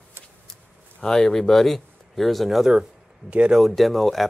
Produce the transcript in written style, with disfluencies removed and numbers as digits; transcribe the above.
Hi everybody, here's another ghetto demo